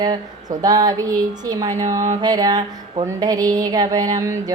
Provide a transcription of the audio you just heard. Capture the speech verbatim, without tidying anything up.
സുധാവീചി മനോഹര പുണ്ഡരീകവനം.